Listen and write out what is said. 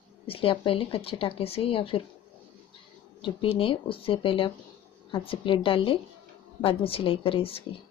इसलिए आप पहले कच्चे टाके से या फिर जो पिन है उससे पहले आप हाथ से प्लेट डाल लें, बाद में सिलाई करें इसकी।